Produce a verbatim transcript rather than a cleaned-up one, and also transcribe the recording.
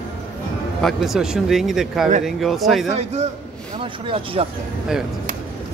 Bak mesela şunun rengi de kahverengi olsaydı. Olsaydı hemen şurayı açacaktı. Evet.